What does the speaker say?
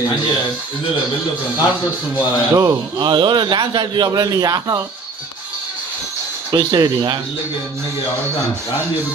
அங்கே இதுல வெளில உட்காந்து. Conference room. ஓ, எவ்வளோ டான்ஸ் ஆடிட்டு அப்புறம் நீங்கள் யாரும் பேசிட்டே இருக்கீங்க. இல்லைங்க, இன்னைக்கு அவ்வளோதான் காந்தியை.